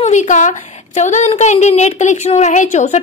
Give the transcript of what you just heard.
Movie का 14 दिन का Indian net collection हो रहा है 64।